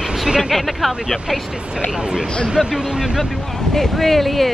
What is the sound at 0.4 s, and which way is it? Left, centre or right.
Speech, centre.